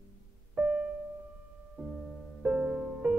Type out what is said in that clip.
(no speech)